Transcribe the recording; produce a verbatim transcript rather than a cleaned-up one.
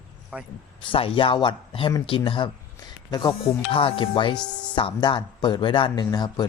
ใส่ยาหวัดให้มันกินนะครับ แล้วก็คลุมผ้าเก็บไว้สามด้าน เปิดไว้ด้านหนึ่งนะครับ เปิด